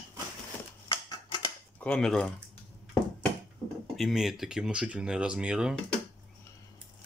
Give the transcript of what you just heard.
Камера имеет такие внушительные размеры.